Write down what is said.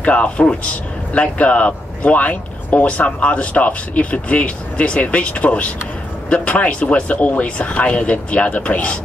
Fruits, like wine or some other stuffs. If they say vegetables, the price was always higher than the other place.